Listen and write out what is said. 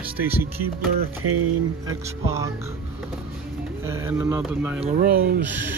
Stacy Keibler, Kane, X-Pac, and another Nyla Rose.